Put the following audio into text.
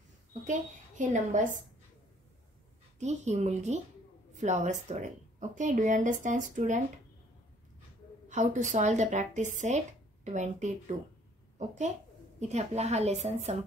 Okay, हे numbers ती ही मुलगी flowers तोडेल. Okay, do you understand, student, how to solve the practice set 22? Okay, इथे आपला हा लेसन संप.